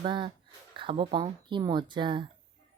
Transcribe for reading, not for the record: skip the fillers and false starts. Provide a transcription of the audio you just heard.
বা খাব পাওঁ, কি মজা।